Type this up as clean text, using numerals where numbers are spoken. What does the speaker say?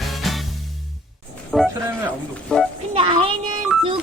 트램에 아무도 없어. 근데 아이는.